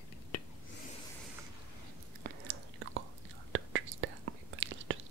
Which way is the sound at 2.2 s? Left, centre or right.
Right.